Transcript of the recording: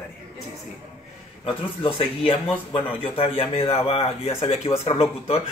Sí, sí. Nosotros lo seguíamos, bueno, yo todavía me daba, yo ya sabía que iba a ser locutor.